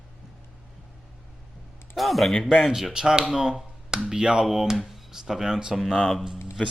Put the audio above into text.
Dobra, niech będzie. Czarno-białą, stawiającą na